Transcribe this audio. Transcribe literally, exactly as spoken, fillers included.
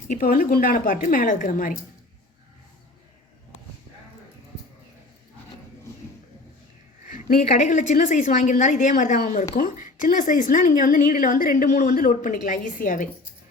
இப்போ வந்து குண்டான பார்ட்டு மேலே இருக்கிற மாதிரி. நீங்கள் கடைகளில் சின்ன சைஸ் வாங்கியிருந்தாலும் இதே மாதிரி தான் மேம் இருக்கும். சின்ன சைஸ்னால் நீங்கள் வந்து நீடில் வந்து ரெண்டு மூணு வந்து லோட் பண்ணிக்கலாம் ஈஸியாகவே.